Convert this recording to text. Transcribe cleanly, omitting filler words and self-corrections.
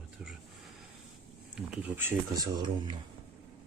Це вже. Ну, тут вообще якась огромна.